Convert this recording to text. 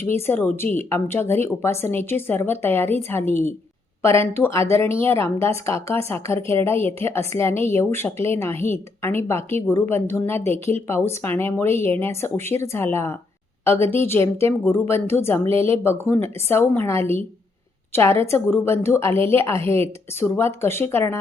25 रोजी आमच्या घरी उपासनेची सर्व तयारी झाली. परंतु आदरणीय रामदास काका साखरखेर्डा येथे असल्याने येऊ शकले नाहीत आणि बाकी गुरुबंधूंना देखील पाऊस पाण्यामुळे येण्यास उशीर झाला. अगदी जेमतेम गुरुबंधू जमलेले बघून सौ म्हणाली, चारच गुरुबंधू आलेले आहेत, सुरुवात कशी करणार?